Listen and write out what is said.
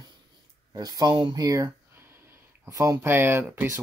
There's foam here, a foam pad, a piece of